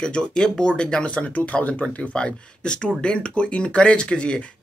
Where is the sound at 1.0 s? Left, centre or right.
Left.